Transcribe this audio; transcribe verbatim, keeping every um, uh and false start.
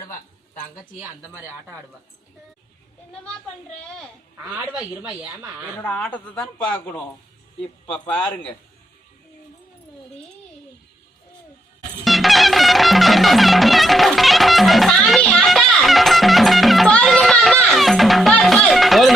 ஆடுவா தங்கச்சி, அந்த மாதிரி ஆட்டம் ஆடுவா. என்னம்மா பண்ற? ஆடுவா, இருமா, ஏமா? என்னோட ஆட்டத்தை தானே பார்க்கணும். இப்ப பாருங்க. என்னடி? சாமி ஆத்தா, போதுமா அம்மா, போதும் போதும். போதும்.